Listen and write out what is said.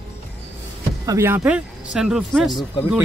अब यहाँ पे सनरूफ में। सनरूफ का भी।